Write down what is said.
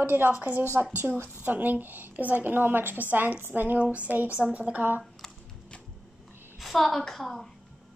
It off because it was like two something. It was like not much percent. So then you'll save some for the car. For a car.